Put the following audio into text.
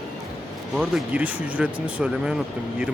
Bu arada giriş ücretini söylemeyi unuttum.